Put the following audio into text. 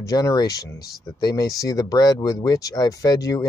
Generations, that they may see the bread with which I fed you.